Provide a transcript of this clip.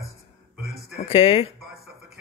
Okay.